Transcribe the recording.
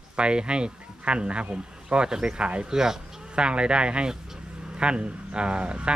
ไปให้ท่านนะครับผมก็จะไปขายเพื่อสร้างรายได้ให้ ท่าน สร้าง